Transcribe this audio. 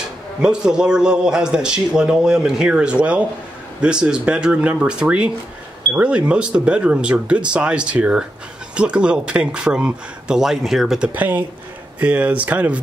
Most of the lower level has that sheet linoleum in here as well. This is bedroom number 3. And really most of the bedrooms are good sized here. Look a little pink from the light in here, but the paint is kind of